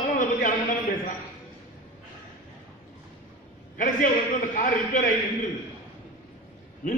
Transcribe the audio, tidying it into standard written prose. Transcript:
அதை பத்தி அரை மணி நேரம் பேசுறான். கடைசியா ஒரு அந்த கார் ரிப்பேர் ஆகி நின்றுது.